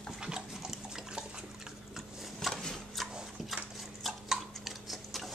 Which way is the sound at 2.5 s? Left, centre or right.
Centre.